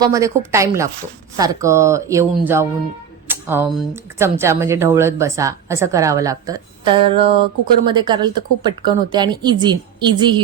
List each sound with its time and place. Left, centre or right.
0.0 s speech: centre